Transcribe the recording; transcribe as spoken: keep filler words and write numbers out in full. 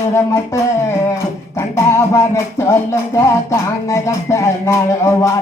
மட்டும் கண்டா வர சொல்லுங்க, கானகத்தை நான்.